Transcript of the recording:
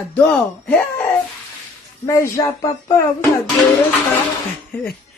J'adore. Hey! Mais j'ai pas peur, vous adorez ça.